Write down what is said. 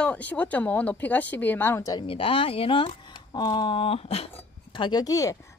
15.5, 높이가 11만원짜리입니다. 얘는 가격이